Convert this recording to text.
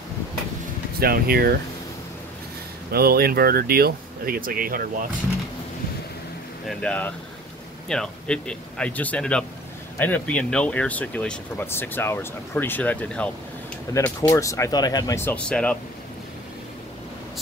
It's down here. My little inverter deal. I think it's like 800 watts. And, you know, I ended up being no air circulation for about 6 hours. I'm pretty sure that didn't help. And then, of course, I thought I had myself set up.